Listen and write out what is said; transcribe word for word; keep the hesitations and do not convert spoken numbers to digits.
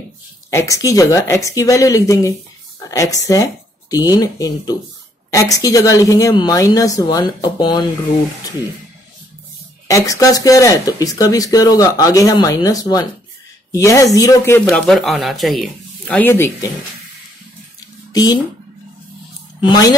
x की जगह x की वैल्यू लिख देंगे, x है तीन इंटू x की जगह लिखेंगे minus one upon root three, x का स्क्वायर है तो इसका भी स्क्वायर होगा, आगे है माइनस वन, यह जीरो के बराबर आना चाहिए। आइए देखते हैं, तीन माइनस।